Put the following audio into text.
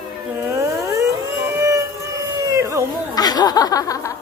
왜 엄마?